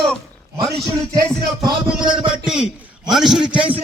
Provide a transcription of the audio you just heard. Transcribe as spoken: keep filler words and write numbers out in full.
మనుషులు చేసిన పాపములను బట్టి, మనుషులు చేసిన.